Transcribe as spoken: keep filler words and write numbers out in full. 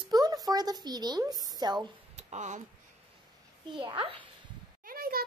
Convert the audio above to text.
Spoon for the feeding, so, um, yeah. And I got